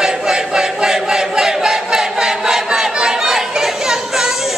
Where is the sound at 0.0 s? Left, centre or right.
Centre.